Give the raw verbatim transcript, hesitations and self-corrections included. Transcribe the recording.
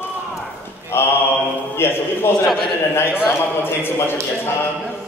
Um, yeah, so we closing at the end of the night, so I'm not gonna take too much of your time.